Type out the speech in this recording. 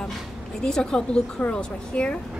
Like these are called blue curls right here.